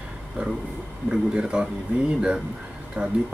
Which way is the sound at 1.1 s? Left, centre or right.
Centre.